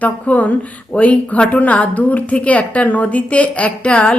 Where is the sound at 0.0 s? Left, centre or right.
Left.